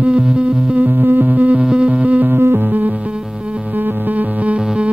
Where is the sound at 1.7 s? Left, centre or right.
Right.